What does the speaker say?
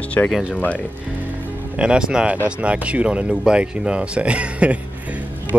Check engine light. And that's not cute on a new bike, you know what I'm saying?